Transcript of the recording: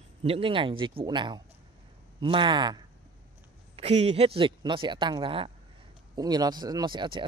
Những cái ngành dịch vụ nào mà khi hết dịch nó sẽ tăng giá, cũng như nó sẽ.